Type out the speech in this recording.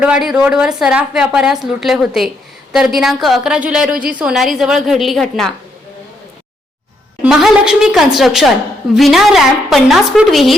वाडी रोडवर सराफ व्यापाऱ्यास लुटले होते. तर दिनांक 11 जुलै रोजी सोनारीजवळ घडली घटना. महालक्ष्मी कन्स्ट्रक्शन, विना रॅम्प 50 फूट विहीर.